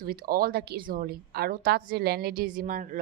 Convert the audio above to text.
With all the kids howling. আৰু তাত যে লেণ্ডলেডিৰ যিমান।